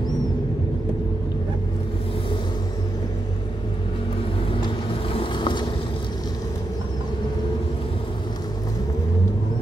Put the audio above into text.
(no speech)